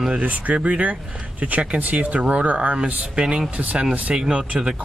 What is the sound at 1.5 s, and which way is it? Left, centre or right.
Speech, right.